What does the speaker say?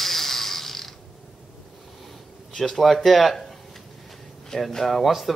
Just like that. And once the